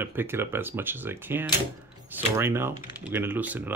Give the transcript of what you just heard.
Pick it up as much as I can. So right now we're going to loosen it up.